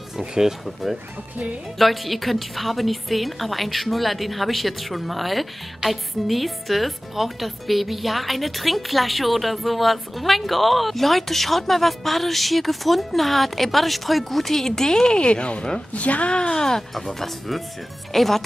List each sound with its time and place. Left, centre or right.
0.3 s speech: centre
1.8 s a woman's voice: centre; by 16.3 s left
16.3 s a woman's voice: centre